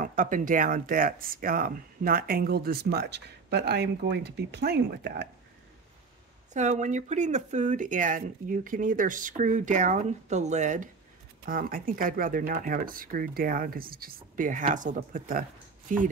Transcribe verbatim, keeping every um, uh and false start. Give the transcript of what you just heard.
Up and down that's um, not angled as much, but I am going to be playing with that. So when you're putting the food in, you can either screw down the lid. Um, I think I'd rather not have it screwed down because it'd just be a hassle to put the feed